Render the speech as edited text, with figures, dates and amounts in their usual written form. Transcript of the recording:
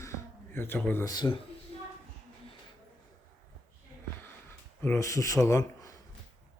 Yatak odası. Burası salon.